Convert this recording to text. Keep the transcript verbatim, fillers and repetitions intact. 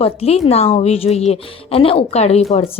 પતલી ના હોવી જોઈએ, એને ઉકાળવી પડશે.